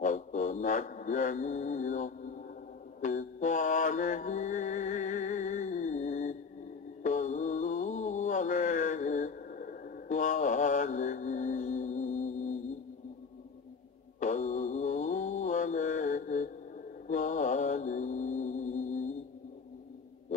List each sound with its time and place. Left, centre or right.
0.0 s mantra: left
14.2 s mantra: left